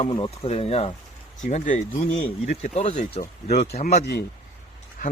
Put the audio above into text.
나무는 어떻게 되느냐? 지금 현재 눈이 이렇게 떨어져 있죠. 이렇게 한 마디.